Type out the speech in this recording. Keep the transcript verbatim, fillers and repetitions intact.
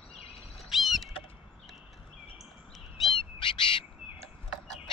(no speech)